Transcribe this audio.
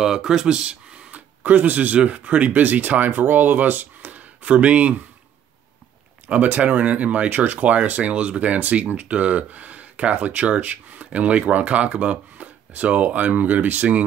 Christmas is a pretty busy time for all of us. For me, I'm a tenor in my church choir, St. Elizabeth Ann Seton Catholic Church in Lake Ronkonkoma. So I'm going to be singing.